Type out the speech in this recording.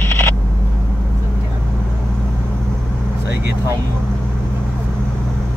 ស្អីគេធំ?